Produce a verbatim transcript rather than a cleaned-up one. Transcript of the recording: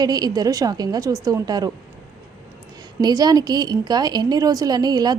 ఇద్దరు షాకింగ్గా చూస్తూ ఉంటారు. నిజానికి ఇంకా ఎన్ని రోజులని ఇలా.